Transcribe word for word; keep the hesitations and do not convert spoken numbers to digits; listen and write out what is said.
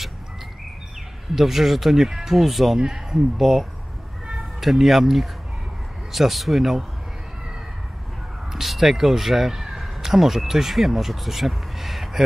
Dobrze, że to nie puzon, bo ten jamnik zasłynął z tego, że... A może ktoś wie, może ktoś.